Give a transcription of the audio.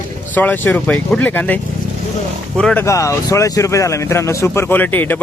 1600 रुपये. कुठले कांदे? कुरडगाव. 1600 रुपये झाला मित्रांनो. Super quality double.